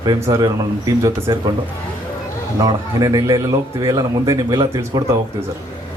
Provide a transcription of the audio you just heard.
Prem sir ನಮ್ಮ team ಜೊತೆ ಸೇರಿಕೊಂಡು ನೋಡೋಣ, ಇನ್ನೇನು ಇಲ್ಲೇ ಎಲ್ಲೆಲ್ಲಿ ಹೋಗ್ತೀವಿ ಎಲ್ಲ ನಮ್ಮ ಮುಂದೆ ನಿಮಗೆಲ್ಲ ತಿಳಿಸ್ಕೊಡ್ತಾ ಹೋಗ್ತೀವಿ ಸರ್.